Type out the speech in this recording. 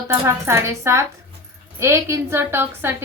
चौथा भाग 7.5, 1 इंच टकसाठी.